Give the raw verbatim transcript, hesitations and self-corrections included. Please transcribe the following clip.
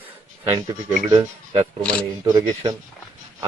Scientific evidence, त्याचप्रमाणे interrogation.